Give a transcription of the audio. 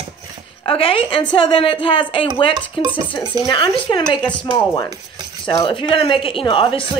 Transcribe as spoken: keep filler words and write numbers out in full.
Okay, and so then it has a wet consistency. Now I'm just gonna make a small one. So if you're gonna make it, you know, obviously.